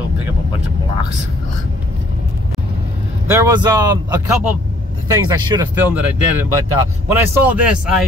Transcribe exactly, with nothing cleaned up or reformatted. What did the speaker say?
Pick up a bunch of blocks. There was um, a couple things I should have filmed that I didn't, but uh, when I saw this, I